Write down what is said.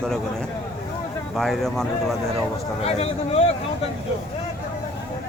করে বাইরে মানুষগুলাদের অবস্থা করে।